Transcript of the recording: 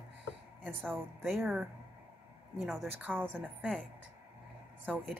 And so there, you know, there's cause and effect. So it